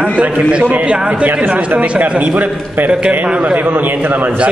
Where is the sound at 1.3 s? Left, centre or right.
Right.